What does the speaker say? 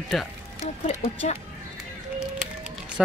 あ、これお茶。